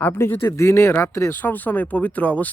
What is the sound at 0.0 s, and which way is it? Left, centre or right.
Speech, left.